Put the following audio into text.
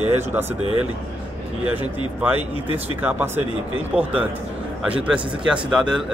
Ezio, da CDL, que a gente vai intensificar a parceria, que é importante. A gente precisa que a cidade